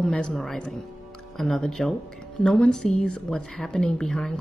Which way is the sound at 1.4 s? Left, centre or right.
Centre.